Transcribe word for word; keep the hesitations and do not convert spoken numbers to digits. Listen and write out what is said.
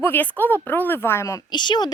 Обов'язково проливаємо. І ще один.